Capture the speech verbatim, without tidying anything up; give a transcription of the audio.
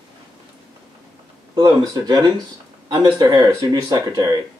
Hello, Mister Jennings. I'm Mister Harris, your new secretary.